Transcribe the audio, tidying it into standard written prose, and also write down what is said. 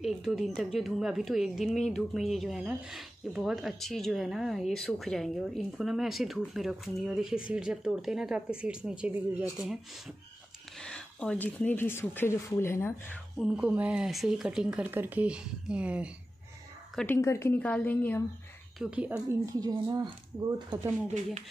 1-2 दिन तक जो धूप में, अभी तो एक दिन में ही धूप में ये जो है ना ये बहुत अच्छी जो है ना ये सूख जाएंगे। और इनको ना मैं ऐसे धूप में रखूँगी। और देखिए सीड्स जब तोड़ते हैं ना तो आपके सीड्स नीचे भी गिर जाते हैं। और जितने भी सूखे जो फूल हैं ना उनको मैं ऐसे ही कटिंग करके निकाल देंगे हम, क्योंकि अब इनकी जो है ना ग्रोथ ख़त्म हो गई है।